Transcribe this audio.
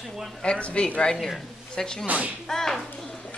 XV, right here, section 1. Oh.